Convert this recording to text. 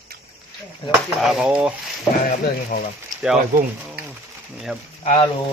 ปลาเผา มาครับเรื่องของเขาครับ เจียว ก้อยกุ้ง นี่ครับ อร่